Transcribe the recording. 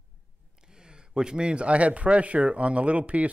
Which means I had pressure on the little piece.